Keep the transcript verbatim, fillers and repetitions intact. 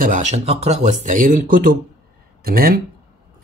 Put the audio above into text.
عشان أقرأ واستعير الكتب، تمام.